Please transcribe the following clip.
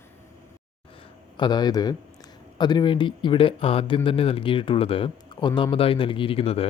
അതായത് അതിനുവേണ്ടി ഇവിടെ ആദ്യം തന്നെ നൽകിയിട്ടുള്ളത്, ഒന്നാമതായി നൽകിയിരിക്കുന്നത്.